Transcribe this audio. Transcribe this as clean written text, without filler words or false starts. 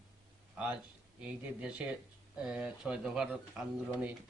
আজ এই যে দেশে 6 দফার আন্দোলনে।